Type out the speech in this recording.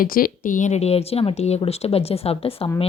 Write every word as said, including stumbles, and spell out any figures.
டீயும் ரெடி ஆயிடுச்சு. நம்ம டீயை குடிச்சிட்டு பஜ்ஜியை சாப்பிட்டு செம்மையாக.